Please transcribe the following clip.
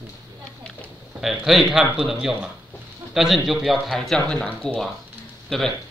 哎，可以看不能用嘛，但是你就不要开，这样会难过啊，对不对？